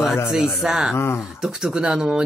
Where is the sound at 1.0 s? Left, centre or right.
Left.